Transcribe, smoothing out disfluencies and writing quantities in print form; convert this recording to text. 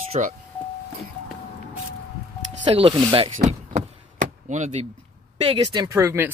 Truck. Let's take a look in the back seat. One of the biggest improvements.